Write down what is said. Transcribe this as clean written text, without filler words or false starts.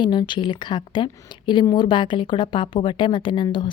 ಇನ್ನೊಂದು ಚೀಲಕ್ಕೆ ಹಾಕಿದೆ. ಇಲ್ಲಿ 3 ಬ್ಯಾಗಲ್ಲಿ ಕೂಡ ಪಾಪು ಬಟ್ಟೆ ಮತ್ತು ನಂದು.